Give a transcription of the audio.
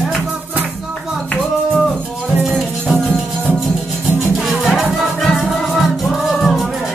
Leva pra Salvador, morena. Me leva pra Salvador, morena.